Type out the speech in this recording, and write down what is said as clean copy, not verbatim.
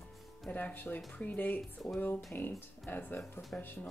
It actually predates oil paint as a professional.